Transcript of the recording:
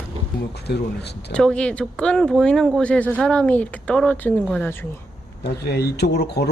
정말 그대로네 진짜. 저기 저 끈 보이는 곳에서 사람이 이렇게 떨어지는 거야 나중에. 나중에 이쪽으로 걸어.